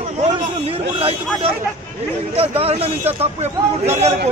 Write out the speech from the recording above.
పోలీసులు మీరు కూడా రైతు బిడ్డలు. ఇంత దారుణం, ఇంత తప్పు ఎప్పుడు కూడా జరగలేదు.